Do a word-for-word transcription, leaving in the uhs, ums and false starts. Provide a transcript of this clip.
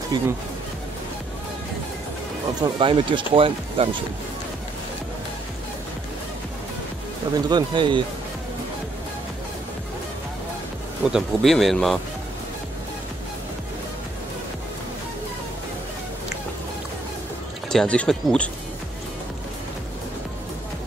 Kriegen. Und schon rein mit dir streuen. Dankeschön. Ich hab ihn drin, hey. Gut, dann probieren wir ihn mal. Der an sich schmeckt gut.